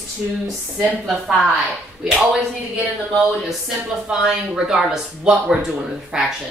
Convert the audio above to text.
To simplify. We always need to get in the mode of simplifying regardless what we're doing with a fraction.